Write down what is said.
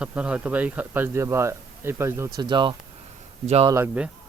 আপনার হয়তো বা এই পাশ দিয়ে বা এই পাশ দিয়ে হচ্ছে যাওয়া লাগবে।